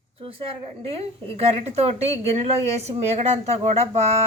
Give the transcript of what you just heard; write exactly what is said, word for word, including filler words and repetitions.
చూసారు కండి, ఈ గరిటెతోటి గిన్నెలో వేసి మీగడంతా కూడా బాగా.